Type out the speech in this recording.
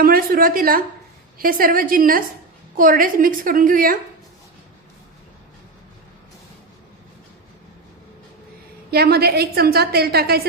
त्यामुळे सुरुवातीला हे सर्व जिन्नस कोरडेच मिक्स करून घेऊया. यामध्ये 1 चमचा तेल टाकायचं.